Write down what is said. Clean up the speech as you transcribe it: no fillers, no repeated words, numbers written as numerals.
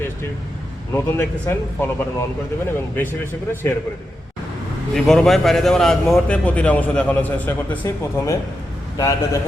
পেজটি নতুন দেখতেছেন, follow button on করে দেবেন এবং বেশি বেশি করে শেয়ার করে দেবেন। জি বড় ভাই, বাইরে দেওয়ার আগ মুহূর্তে প্রতিটা অংশ দেখানোর চেষ্টা করতেছি। প্রথমে টায়ারটা।